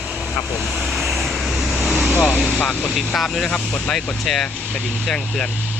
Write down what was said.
ครับผม ก็ฝากกดติดตามด้วยนะครับ กดไลค์กดแชร์กระดิ่งแจ้งเตือน